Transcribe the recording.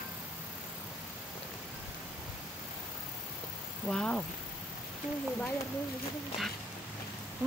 Wow. Bayar dulu.